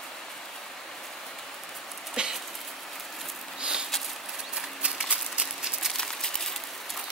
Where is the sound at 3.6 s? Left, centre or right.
Centre.